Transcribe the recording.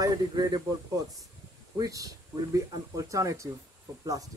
Biodegradable pots, which will be an alternative for plastic.